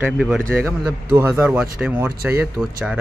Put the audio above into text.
Time भी बढ़ जाएगा, मतलब 2000 वॉच टाइम और चाहिए तो 4।